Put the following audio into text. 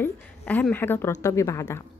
اهم حاجة ترطبي بعدها.